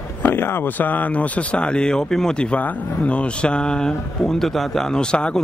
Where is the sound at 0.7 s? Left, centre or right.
Left.